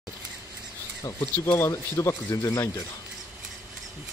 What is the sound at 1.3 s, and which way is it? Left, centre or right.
Speech, left.